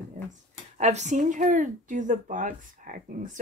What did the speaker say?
I've seen her do the box packing.